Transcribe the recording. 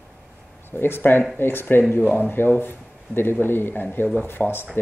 So explain you on health delivery and health workforce.